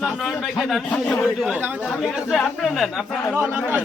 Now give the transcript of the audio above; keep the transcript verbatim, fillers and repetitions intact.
নয়ন ভাইকে ধানের শীষে ভোট দিব। ঠিক আছে, আপনারা নেন, আপনারা নেন।